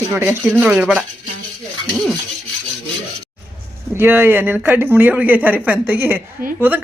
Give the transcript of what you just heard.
ನೋಡಿ, ಸ್ಟೀಲಿಂದ್ರ ಒಳಗೆ ಇಡಬೇಡ. ಅಯ್ಯೋ, ನಿನ್ನ ಕಡ್ಡಿ ಮುಣಿಗೆ ಮುಳುಗಿ ಐತಾರಿಪ್ಪ ಅಂತಗಿ. ಉದನ್.